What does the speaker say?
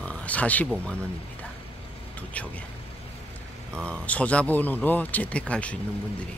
45만원입니다. 두 촉에. 소자본으로 재테크할 수 있는 분들이.